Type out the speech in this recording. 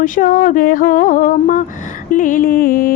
શોભે હો માં, લીલી.